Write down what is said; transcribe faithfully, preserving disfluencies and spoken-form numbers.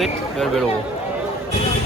এবার বেরোবো।